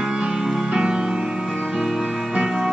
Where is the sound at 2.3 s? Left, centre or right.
Right.